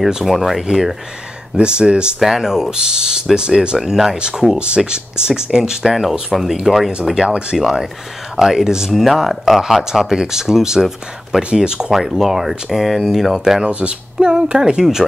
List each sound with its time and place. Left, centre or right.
0.2 s speech: centre
1.6 s speech: right
2.1 s speech: centre
3.9 s speech: centre
4.2 s speech: centre
7.2 s speech: right
7.5 s speech: centre
8.9 s speech: centre
11.9 s speech: centre
13.4 s speech: centre
13.7 s speech: right